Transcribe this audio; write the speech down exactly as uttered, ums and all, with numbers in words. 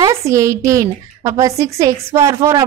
Plus eighteen. அப்போ six X power four.